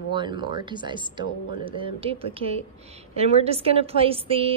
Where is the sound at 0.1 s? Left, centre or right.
Centre.